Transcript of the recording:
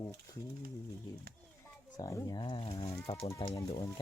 Bukid. So, ayan. Papunta yan doon.